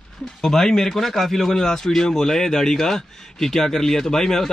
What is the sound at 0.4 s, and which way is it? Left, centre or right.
Speech, centre.